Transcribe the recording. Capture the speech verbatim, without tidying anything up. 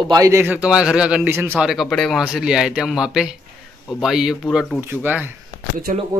तो भाई देख सकते हो हमारे घर का कंडीशन, सारे कपड़े वहाँ से ले आए थे हम वहाँ पे, और भाई ये पूरा टूट चुका है। तो चलो।